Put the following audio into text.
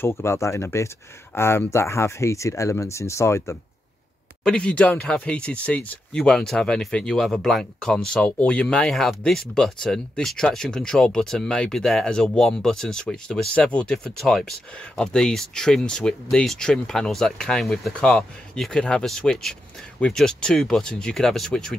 Talk about that in a bit, that have heated elements inside them. But if you don't have heated seats, you won't have anything. You have a blank console, or you may have this button, this traction control button may be there as a one button switch. There were several different types of these trim panels that came with the car. You could have a switch with just two buttons. You could have a switch with